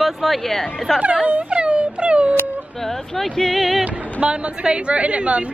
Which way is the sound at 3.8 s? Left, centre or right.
Right.